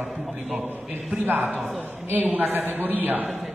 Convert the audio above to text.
Il pubblico e il privato, è una categoria.